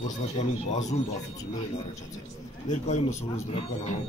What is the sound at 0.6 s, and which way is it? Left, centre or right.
Speech, left.